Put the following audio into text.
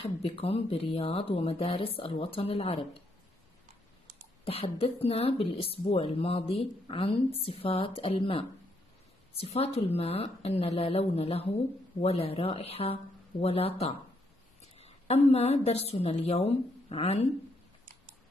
بكم برياض ومدارس الوطن العربي. تحدثنا بالأسبوع الماضي عن صفات الماء. صفات الماء أن لا لون له ولا رائحة ولا طعم. أما درسنا اليوم عن